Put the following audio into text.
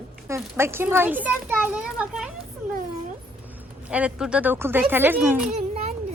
Hı, bakayım hangisi? Buradaki defterlere bakar mısınız? Evet, burada da okul defterleri. Hepsi birbirinden.